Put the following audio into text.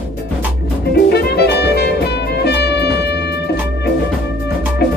(no speech)